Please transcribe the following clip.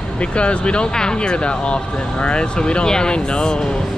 Because we don't come here that often, all right? So we don't really know.